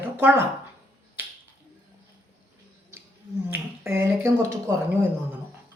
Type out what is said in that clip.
കൊള്ളാം. ഏലക്കം കുറച്ച് കുറഞ്ഞു എന്ന് തോന്നുന്നു.